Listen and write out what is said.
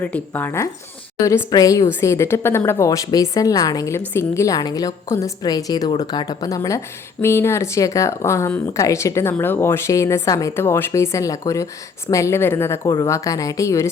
ടിപ്പാണ്. ഒരു spray use ചെയ്തിട്ട് ഇപ്പം നമ്മുടെ വാഷ് ബേസണിലാണെങ്കിലും സിങ്കിലാണെങ്കിലും ഒക്കെ ഒന്ന് സ്പ്രേ ചെയ്ത് കൊടുക്കുക കേട്ടോ. അപ്പോൾ നമ്മൾ മീൻ ഇറച്ചിയൊക്കെ കഴിച്ചിട്ട് നമ്മൾ വാഷ് ചെയ്യുന്ന സമയത്ത് വാഷ് ബേസണിലൊക്കെ ഒരു സ്മെല്ല് വരുന്നതൊക്കെ ഒഴിവാക്കാനായിട്ട് ഈ ഒരു